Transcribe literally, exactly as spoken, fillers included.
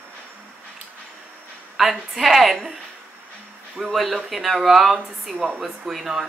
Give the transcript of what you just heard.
And then we were looking around to see what was going on.